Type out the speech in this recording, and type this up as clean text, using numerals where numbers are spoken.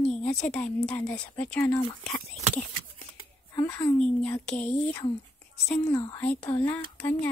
完一次第五彈第11張 normal 卡嚟嘅。咁後面有紀伊同星羅喺度啦，咁有。